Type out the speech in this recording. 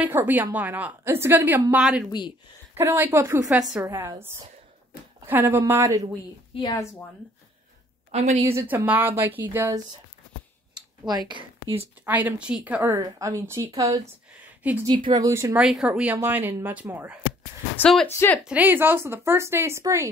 Kart Wii Online. It's going to be a modded Wii. Kind of like what Professor has. Kind of a modded Wii. He has one. I'm going to use it to mod like he does. Like, use item cheat codes. GP Revolution, Mario Kart Wii Online, and much more. So it's shipped. Today is also the first day of spring.